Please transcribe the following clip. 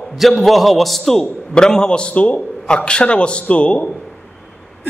जब वह वस्तु, ब्रह्म वस्तु, अक्षर वस्तु।